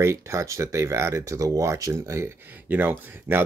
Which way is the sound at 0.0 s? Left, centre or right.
Right.